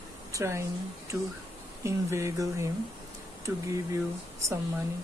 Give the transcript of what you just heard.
Trying to inveigle him to give you some money.